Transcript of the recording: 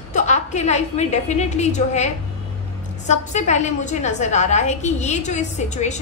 तो आपके लाइफ में डेफिनेटली जो है सबसे पहले मुझे नजर आ रहा है कि ये जो इस सिचुएशन